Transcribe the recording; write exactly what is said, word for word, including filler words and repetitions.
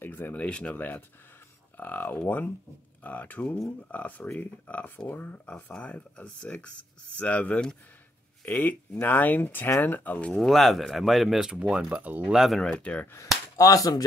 examination of that. Uh, one, uh, two, uh, three, uh, four, uh, five, uh, six, seven, eight, nine, ten, eleven. I might have missed one, but eleven right there. Awesome.